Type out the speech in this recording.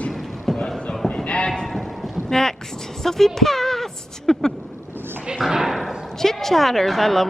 Next. Next. Sophie passed. Chit Chatters. I love